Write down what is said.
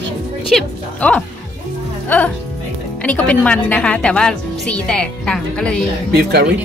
ชิปโอ้เออ อันนี้ก็เป็นมันนะคะ แต่ว่าสีแตกต่างก็เลย Beef curry.